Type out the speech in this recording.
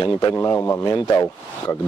Я не понимаю моментов, когда